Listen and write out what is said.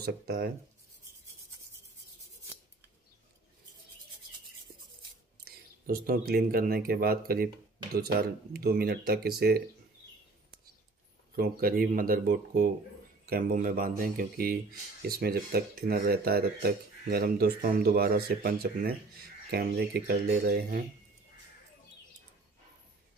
सकता है। दोस्तों क्लीन करने के बाद करीब 2 मिनट तक इसे रोक कर ही मदरबोर्ड को कैम्बो में बांधें, क्योंकि इसमें जब तक थिनर रहता है तब तक गर्म। दोस्तों हम दोबारा से पंच अपने कैमरे के कर ले रहे हैं।